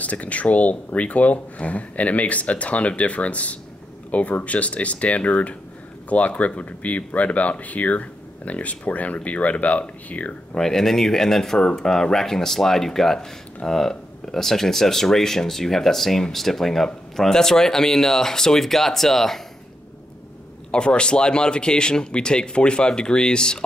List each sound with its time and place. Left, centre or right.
0.0 s speech: left
10.5 s speech: centre
20.7 s speech: left